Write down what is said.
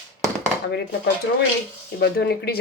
આવી રીતનો કચરો હોય ને એ બધો નીકળી.